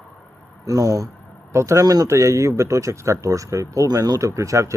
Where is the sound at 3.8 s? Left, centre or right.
Right.